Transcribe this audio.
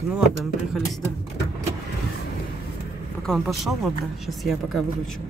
Ну ладно, мы приехали сюда. Пока он пошел, ладно, сейчас я пока выключу.